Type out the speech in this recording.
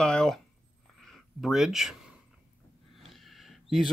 Style bridge. These